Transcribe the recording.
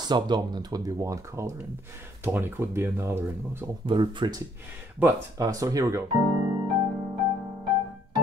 Subdominant would be one color and tonic would be another, and it was all very pretty. But so here we go.